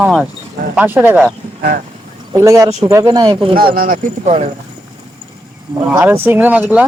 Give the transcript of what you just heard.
মাছ 500 টাকা। হ্যাঁ। এগুলো কি আরো শুকাবে না এই পর্যন্ত? না না না, কিছু করা যাবে না। আর চিংড়ি মাছগুলা?